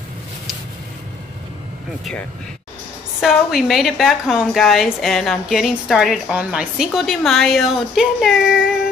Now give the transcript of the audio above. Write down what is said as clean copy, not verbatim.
Okay. So we made it back home, guys, and I'm getting started on my Cinco de Mayo dinner.